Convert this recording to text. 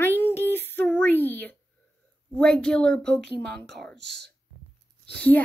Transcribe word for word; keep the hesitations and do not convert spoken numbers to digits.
ninety-three regular Pokemon cards. Yeah.